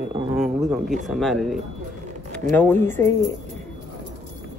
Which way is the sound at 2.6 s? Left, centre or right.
Centre.